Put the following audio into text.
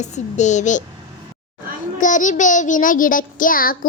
ಬಳಸಿದ್ದೇವೆ. ಕರಿಬೇವಿನ ಗಿಡಕ್ಕೆ ಹಾಕುವ.